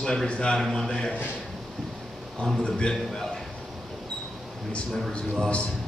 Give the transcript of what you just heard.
Celebrities died in one day. I kept on with a bit about how many celebrities we lost.